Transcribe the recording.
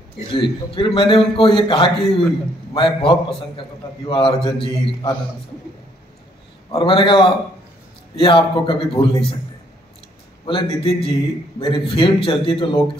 जी। तो फिर मैंने उनको ये कहा कि मैं बहुत पसंद करता था दीवार, जंजीर, आनंद सब, और मैंने कहा ये आपको कभी भूल नहीं सकते। बोले नितिन जी मेरी फिल्म चलती तो लोग।